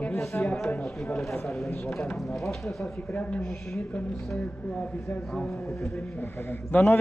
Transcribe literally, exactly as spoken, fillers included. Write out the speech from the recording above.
Comisia, pe motivele pe care le invocați dumneavoastră, s-ar fi creat nemulțumiri că nu se avizează evenimentul. Dar nu.